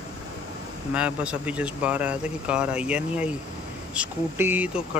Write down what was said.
मैं बस अभी जस्ट बाहर आया था कि कार आई या नहीं आई। स्कूटी तो।